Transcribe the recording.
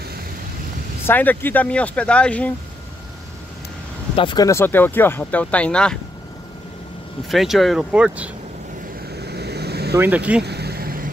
Saindo aqui da minha hospedagem, tá ficando esse hotel aqui, ó, Hotel Tainá, em frente ao aeroporto. Tô indo aqui.